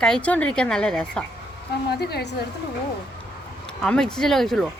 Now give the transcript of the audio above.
കഴിച്ചോണ്ടിരിക്കാൻ നല്ല രസമാണ്. ആ മതി കഴിച്ചത്, എടുത്തിട്ട് പോ. അമ്മ ഇച്ചിരിയല്ലേ കഴിച്ചുള്ളൂ.